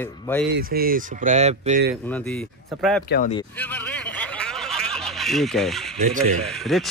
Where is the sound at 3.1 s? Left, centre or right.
Left.